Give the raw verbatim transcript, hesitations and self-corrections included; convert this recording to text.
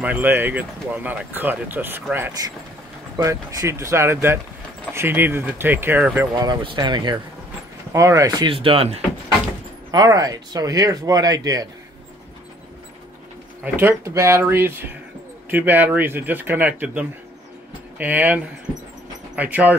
My leg, it's, well, not a cut, it's a scratch. But she decided that she needed to take care of it while I was standing here. All right, she's done. All right, so here's what I did. I took the batteries, two batteries, and disconnected them, and I charged.